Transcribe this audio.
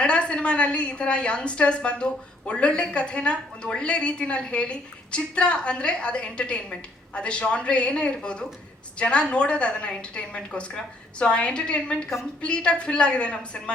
ಕನ್ನಡ ಸಿನಿಮಾನಲ್ಲಿ ಈ ಥರ ಯಂಗ್ಸ್ಟರ್ಸ್ ಬಂದು ಒಳ್ಳೊಳ್ಳೆ ಕಥೆನ ಒಂದು ಒಳ್ಳೆ ರೀತಿನಲ್ಲಿ ಹೇಳಿ, ಚಿತ್ರ ಅಂದರೆ ಅದು ಎಂಟರ್ಟೈನ್ಮೆಂಟ್, ಅದು ಜಾನ್ರೆ ಏನೇ ಇರ್ಬೋದು, ಜನ ನೋಡೋದು ಅದನ್ನ ಎಂಟರ್ಟೈನ್ಮೆಂಟ್ಗೋಸ್ಕರ. ಸೊ ಆ ಎಂಟರ್ಟೈನ್ಮೆಂಟ್ ಕಂಪ್ಲೀಟಾಗಿ ಫಿಲ್ ಆಗಿದೆ ನಮ್ಮ ಸಿನಿಮಾ.